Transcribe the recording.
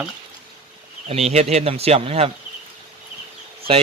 อันนี้เฮ็ดน้ำเชื่อมนะครับ ใส่